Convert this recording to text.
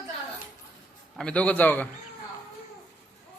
आम्ही दोघंच जाऊ का?